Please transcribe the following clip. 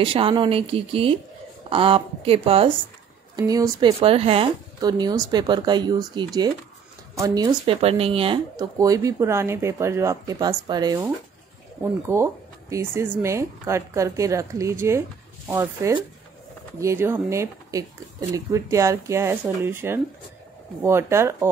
परेशान होने की कि आपके पास न्यूज़पेपर है तो न्यूज़पेपर का यूज़ कीजिए, और न्यूज़पेपर नहीं है तो कोई भी पुराने पेपर जो आपके पास पड़े हों उनको पीसेस में कट करके रख लीजिए। और फिर ये जो हमने एक लिक्विड तैयार किया है सॉल्यूशन, वाटर।